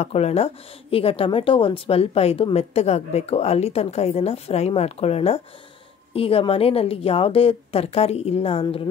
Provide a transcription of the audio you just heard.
ಹಾಕೊಳ್ಳೋಣ. ಈಗ ಟೊಮೆಟೊ ಒಂದು ಸ್ವಲ್ಪ ಇದು ಮೆತ್ತಗಾಗಬೇಕು, ಅಲ್ಲಿ ತನಕ ಇದನ್ನು ಫ್ರೈ ಮಾಡ್ಕೊಳ್ಳೋಣ. ಈಗ ಮನೆಯಲ್ಲಿ ಯಾವುದೇ ತರಕಾರಿ ಇಲ್ಲ ಅಂದ್ರೂ.